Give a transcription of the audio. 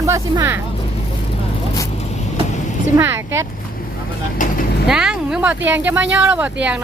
บ่15 15แก๊ส ยังมึงบ่เตียงจะมาย่อแล้วบ่เตียง.